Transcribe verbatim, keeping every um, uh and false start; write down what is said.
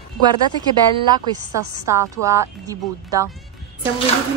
Guardate che bella questa statua di Buddha. Siamo venuti.